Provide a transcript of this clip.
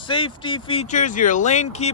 Safety features, your lane keep.